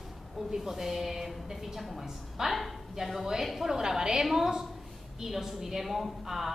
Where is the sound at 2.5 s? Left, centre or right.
Centre.